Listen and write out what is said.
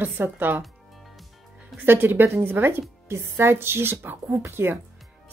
Красота. Кстати, ребята, не забывайте писать, чьи же покупки.